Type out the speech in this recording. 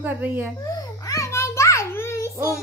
कर रही है।